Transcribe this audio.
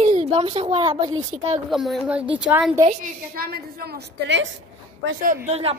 Vamos a jugar a la policía, como hemos dicho antes. Sí, que solamente somos tres, por eso dos la